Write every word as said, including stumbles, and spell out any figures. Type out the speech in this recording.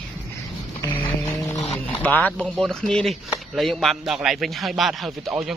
បាទបងប្អូនគ្នានេះឥឡូវយើងបានដល់កន្លែងវិញហើយបាទហើយវីដេអូយើង។